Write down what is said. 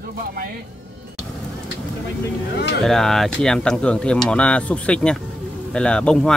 Đây là chị em tăng cường thêm món xúc xích nhá. Đây là bông hoa.